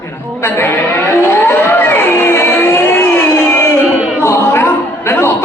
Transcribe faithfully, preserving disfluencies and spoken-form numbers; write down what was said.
นั่นแหละ โอ้ย บอกนะนั้นบอก